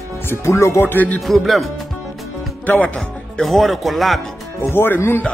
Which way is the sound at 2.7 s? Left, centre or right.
Left.